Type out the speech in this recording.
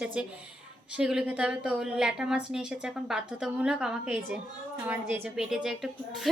এসেছে, সেগুলো খেতে হবে। তো ল্যাটা মাছ নিয়ে এসেছে, এখন বাধ্যতামূলক আমাকে এই যে আমার যে পেটে যে একটা।